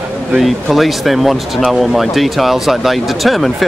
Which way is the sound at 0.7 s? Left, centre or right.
Centre.